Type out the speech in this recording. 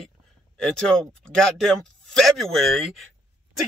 until goddamn February to